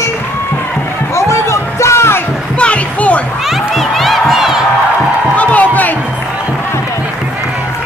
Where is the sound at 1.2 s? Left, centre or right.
Left.